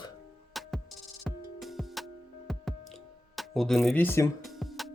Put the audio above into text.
1,8.